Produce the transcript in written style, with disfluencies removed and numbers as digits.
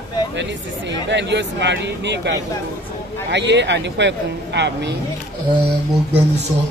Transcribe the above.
Bẹ́ẹ̀ nísinsìnyí, bẹ́ẹ̀ ni yóò sì máa rí ní ìgbà gbogbo ayé ànípẹ̀kun. Àmín. Mo gbẹnu sọ.